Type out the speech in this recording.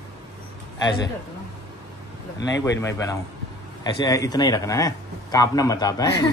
ऐसे नहीं, कोई नहीं, मैं पहनाऊँ ऐसे, इतना ही रखना है, कांपना मत आप हैं।